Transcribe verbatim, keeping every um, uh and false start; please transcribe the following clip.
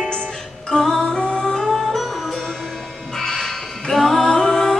Gone, gone.